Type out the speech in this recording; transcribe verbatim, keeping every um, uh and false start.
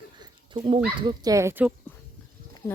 ทุกมุมทุกแจทุก